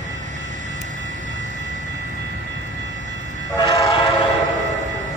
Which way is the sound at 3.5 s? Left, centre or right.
Centre.